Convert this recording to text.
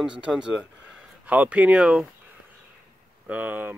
Tons and tons of jalapeno.